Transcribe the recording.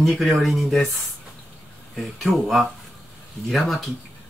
肉料理人です。今日はニラ巻き。